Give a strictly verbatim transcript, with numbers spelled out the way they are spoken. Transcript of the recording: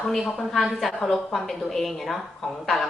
พวกนี้เขาค่อนข้างที่จะเคารพความเป็นตัวเองอะเนาะของแต่ละ